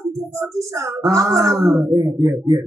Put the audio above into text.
Kutofautisha purple na blue. Yeah.